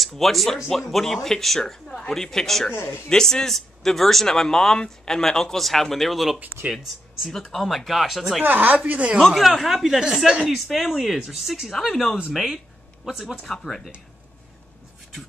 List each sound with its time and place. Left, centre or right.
0.2 s speech: centre
2.7 s speech: left
3.1 s speech: centre
8.4 s speech: right
8.7 s speech: right
9.3 s speech: centre
11.7 s speech: centre
13.5 s speech: centre